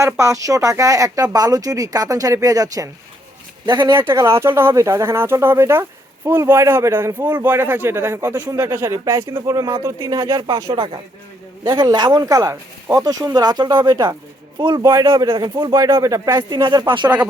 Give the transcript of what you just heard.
500 টাকায় একটা বালুচুরি কাতান শাড়ি পেয়ে যাচ্ছেন। দেখেন এই একটা কালার, আঁচলটা হবে এটা, দেখেন আঁচলটা হবে এটা, ফুল বয়টা হবে এটা, দেখেন ফুল বয়টা থাকছে এটা। দেখেন কত সুন্দর একটা শাড়ি, প্রাইস কিন্তু পড়বে মাত্র 3500 টাকা। দেখেন লেমন কালার কত সুন্দর, আঁচলটা হবে এটা, ফুল বয়টা হবে এটা, দেখেন ফুল বয়টা হবে এটা, প্রাইস 3500 টাকা।